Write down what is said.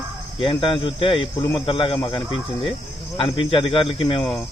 ఏంటని చూస్తే ఈ పులి ముద్దలాగా మాకు అనిపించింది. అనిపించి అధికారులకి మేము